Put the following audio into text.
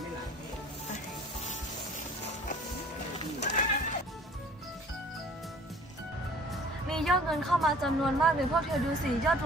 มียอดเงินเข้ามาจำนวนมากเลยพวกเธอดูสิยอด